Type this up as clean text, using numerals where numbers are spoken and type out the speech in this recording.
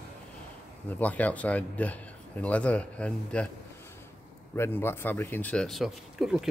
And the black outside in leather and red and black fabric inserts. So good looking.